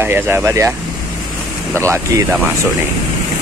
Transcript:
Ya sahabat ya. Bentar lagi kita masuk nih.